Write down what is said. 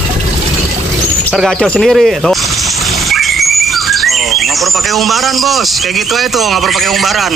Tergacor sendiri tuh. Oh, nggak perlu pakai umbaran, bos. Kayak gitu aja tuh, nggak perlu pakai umbaran.